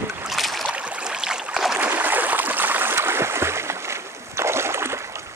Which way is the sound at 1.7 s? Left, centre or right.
Right.